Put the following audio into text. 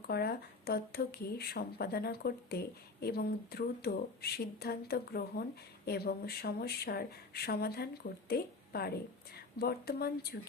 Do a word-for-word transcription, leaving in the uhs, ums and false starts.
করা তথ্যকে সম্পাদনা করতে এবং দ্রুত সিদ্ধান্ত গ্রহণ এবং সমস্যার সমাধান করতে পারে। বর্তমান যুগে।